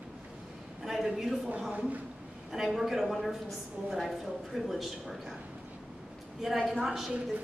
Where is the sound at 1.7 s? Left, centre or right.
Right.